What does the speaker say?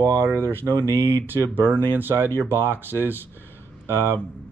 Water. There's no need to burn the inside of your boxes.